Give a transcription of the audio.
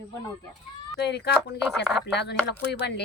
बनवते. कैरी कापून घ्यायची आता आपल्या, अजून ह्याला कोई बांधले.